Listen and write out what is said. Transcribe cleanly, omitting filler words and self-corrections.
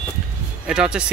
এটা হচ্ছে।